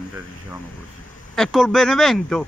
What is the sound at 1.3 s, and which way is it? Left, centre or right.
Speech, centre.